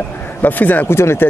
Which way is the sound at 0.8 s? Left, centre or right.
Left.